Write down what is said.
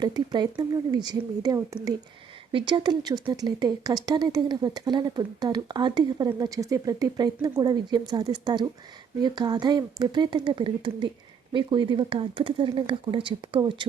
ప్రతి ప్రయత్నంలోని విజయం మీదే అవుతుంది. విద్యార్థులను చూసినట్లయితే కష్టానికి తగిన ప్రతిఫలాన్ని పొందుతారు. ఆర్థిక పరంగా చేసే ప్రతి ప్రయత్నం కూడా విజయం సాధిస్తారు. మీ యొక్క ఆదాయం విపరీతంగా పెరుగుతుంది. మీకు ఇది ఒక అద్భుత తరుణంగా కూడా చెప్పుకోవచ్చు.